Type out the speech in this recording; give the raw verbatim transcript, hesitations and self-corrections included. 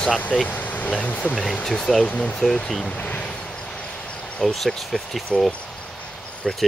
Saturday, eleventh of May two thousand thirteen, oh six fifty-four British.